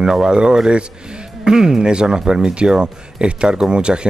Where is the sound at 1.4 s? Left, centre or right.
Right.